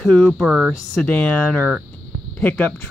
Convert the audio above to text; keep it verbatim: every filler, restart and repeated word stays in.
Coupe or sedan or pickup truck.